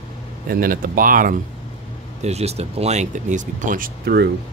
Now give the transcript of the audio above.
And then at the bottom, there's just a blank that needs to be punched through.